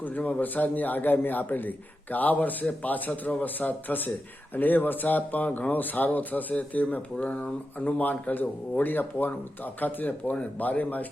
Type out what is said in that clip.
વરસાદની આગાહી મેં આપેલી કે આ વર્ષે પાછતરો વરસાદ થશે અને એ વરસાદ પણ ઘણો સારો થશે તે મેં પૂર્વ અનુમાન કર્યું. હોળીના પવન, અખાત્રીના પવન બારે માસ.